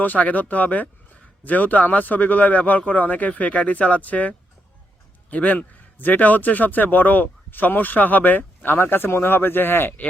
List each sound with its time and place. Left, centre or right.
0.0 s a man's voice: left